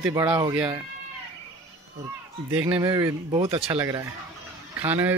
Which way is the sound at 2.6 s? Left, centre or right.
Centre.